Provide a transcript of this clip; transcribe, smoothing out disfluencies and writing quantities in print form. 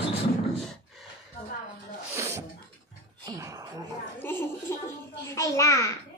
Aila.